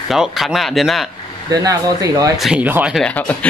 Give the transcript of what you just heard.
แล้วครั้งหน้าเดือนหน้า เดือนหน้าก็400 400แล้ว